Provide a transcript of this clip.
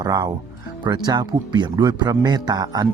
เรา พระเจ้าผู้เปี่ยมด้วยพระเมตตาอัน